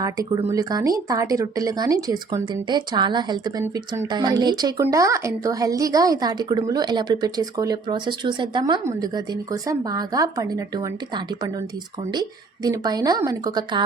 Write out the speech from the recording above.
తాటి కుడుములు కానీ తాటి రొట్టెలు కానీ చేసుకొని తింటే చాలా హెల్త్ బెనిఫిట్స్ ఉంటాయి. మరి లేట్ చేయకుండా ఎంతో హెల్తీగా ఈ తాటి కుడుములు ఎలా ప్రిపేర్ చేసుకోవాలో ప్రాసెస్ చూసేద్దామా. ముందుగా దీనికోసం బాగా పండినటువంటి తాటి పండుని తీసుకోండి. దీనిపైన మనకు ఒక